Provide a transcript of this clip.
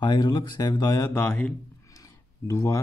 Ayrılık Sevdaya Dahil, Duvar.